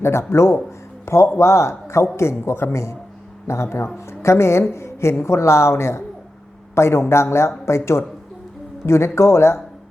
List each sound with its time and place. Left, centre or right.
0.0 s a woman's voice: left
8.9 s a woman's voice: left